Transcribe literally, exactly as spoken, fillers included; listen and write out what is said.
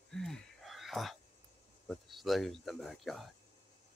Ah, put the slaves in the backyard.